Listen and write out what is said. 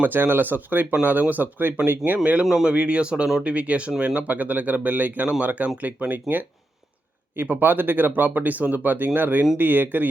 நம்ம சேனலை சப்ஸ்கிரைப் பண்ணாதவங்க சப்ஸ்கிரைப் பண்ணிக்கங்க. மேலும் நம்ம வீடியோஸோட நோட்டிஃபிகேஷன் வேணுன்னா பக்கத்தில் இருக்கிற பெல் ஐக்கானை மறக்காமல் கிளிக் பண்ணிக்கங்க. இப்போ பார்த்துட்டு இருக்கிற ப்ராப்பர்ட்டிஸ் வந்து பார்த்தீங்கன்னா 2 ஏக்கர்.